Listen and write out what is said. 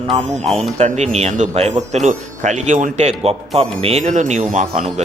అవును తండ్రి, నీ యందు భయభక్తులు కలిగి ఉంటే గొప్ప మేలులు నీవు మాకు.